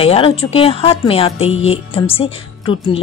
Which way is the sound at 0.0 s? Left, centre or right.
Centre.